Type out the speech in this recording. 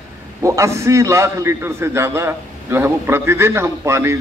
वो 80 लाख लीटर से ज़्यादा जो है वो प्रतिदिन हम पानी।